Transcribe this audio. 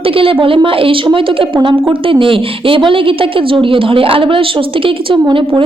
গেলে বলে, মা এই সময় তোকে প্রণাম করতে নেই। এ বলে গীতাকে জড়িয়ে ধরে আর বলে, স্বস্তিকে কিছু মনে পড়ে?